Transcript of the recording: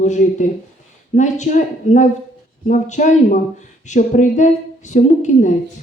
Жити. Навчаймо, що прийде всьому кінець.